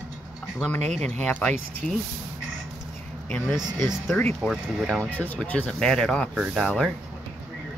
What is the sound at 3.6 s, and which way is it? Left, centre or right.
Speech, right.